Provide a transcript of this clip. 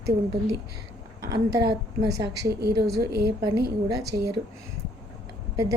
ఉంటుంది. అంతరాత్మ సాక్షి ఈరోజు ఏ పని కూడా చేయరు. పెద్ద.